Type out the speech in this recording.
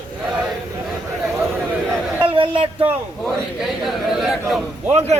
வெல்லட்டும். ஓங்க.